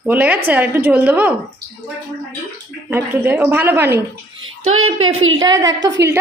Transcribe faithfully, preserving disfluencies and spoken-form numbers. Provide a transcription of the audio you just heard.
বলে গেছে। আর একটু ঝোল দেবো, একটু দে। ও ভালো পানি তো, এই ফিল্টারে দেখ তো, ফিল্টার।